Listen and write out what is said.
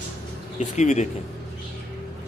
इसकी भी देखें।